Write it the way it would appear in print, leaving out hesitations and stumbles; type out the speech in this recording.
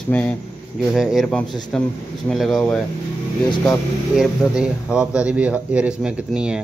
इसमें जो है air pump system इसमें लगा हुआ है। ये इसका एयर हवा बता दी भी एयर इसमें कितनी है।